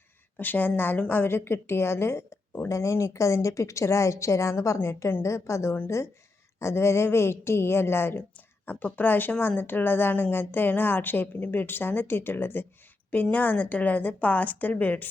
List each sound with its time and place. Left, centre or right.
0.3 s a woman's voice: left
2.6 s a woman's voice: left
8.6 s a woman's voice: left
13.3 s a woman's voice: left